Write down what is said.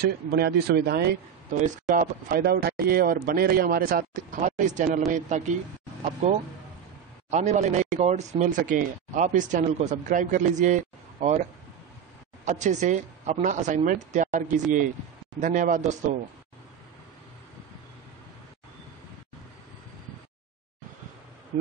बुनियादी सुविधाएं, तो इसका आप फ़ायदा उठाइए और बने रहिए हमारे साथ हमारे इस चैनल में, ताकि आपको आने वाले नए कोड्स मिल सकें। आप इस चैनल को सब्सक्राइब कर लीजिए और अच्छे से अपना असाइनमेंट तैयार कीजिए। धन्यवाद दोस्तों।